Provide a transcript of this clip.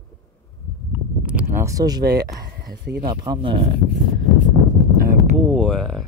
Alors ça, je vais essayer d'en prendre un beau.